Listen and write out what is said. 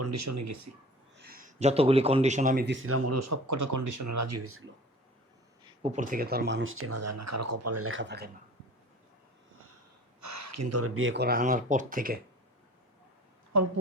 কন্ডিশনে গেছি, যতগুলি কন্ডিশন আমি দিছিলাম ওরা সবকটা কন্ডিশনে রাজি হয়েছিল। উপর থেকে তার মানুষ চেনা যায় না, কারো কপালে লেখা থাকে না। কিন্তু ওরা বিয়ে করা আনার পর থেকে অল্প।